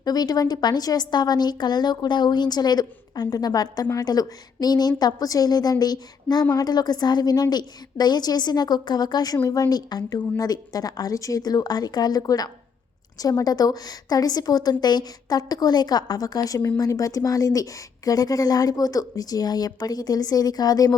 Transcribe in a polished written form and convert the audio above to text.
నువ్వు ఇటువంటి పని చేస్తావని కలలో కూడా ఊహించలేదు అంటున్న భర్త మాటలు. నేనేం తప్పు చేయలేదండి, నా మాటలు ఒకసారి వినండి, దయచేసి నాకు ఒక్క అవకాశం ఇవ్వండి అంటూ ఉన్నది. తన అరిచేతులు అరికాళ్ళు కూడా చెమటతో తడిసిపోతుంటే తట్టుకోలేక అవకాశం ఇమ్మని బతిమాలింది గడగడలాడిపోతూ. విజయ ఎప్పటికీ తెలిసేది కాదేమో.